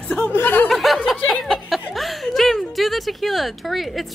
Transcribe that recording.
Jamie, do the tequila. Tori, it's